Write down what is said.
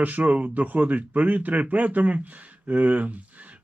Хорошо доходить повітря, і поэтому.